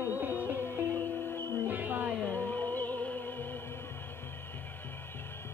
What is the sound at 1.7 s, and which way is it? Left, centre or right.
Music, right.